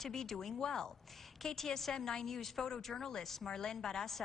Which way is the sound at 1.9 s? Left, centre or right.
Left.